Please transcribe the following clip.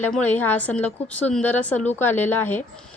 त्यामुळे ह्या आसनला खूप सुंदर असा लुक आलेला आहे.